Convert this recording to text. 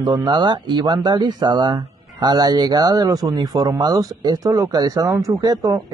Abandonada y vandalizada. A la llegada de los uniformados, estos localizaron a un sujeto.